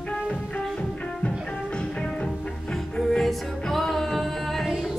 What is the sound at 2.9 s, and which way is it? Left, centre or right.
Music, centre.